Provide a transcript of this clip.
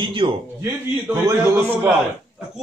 Відео, Є відео, коли яке я голосували. домовляю.